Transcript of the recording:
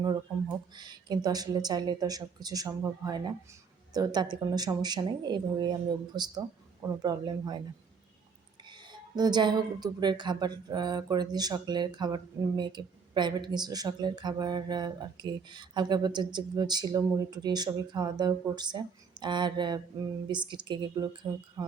অন্যরকম হোক, কিন্তু আসলে চাইলে তো সব কিছু সম্ভব হয় না। তো তাতে কোনো সমস্যা নেই, এইভাবেই আমি অভ্যস্ত, কোনো প্রবলেম হয় না। তো যাই হোক, দুপুরের খাবার করে দিই, সকালের খাবার মেয়েকে প্রাইভেট গেছিলো, সকালের খাবার আর কি হালকা পাতলা যেগুলো ছিল মুড়ি টুড়ি এসবই খাওয়া দাওয়া করছে। আর বিস্কিট কেক এগুলো খাওয়া।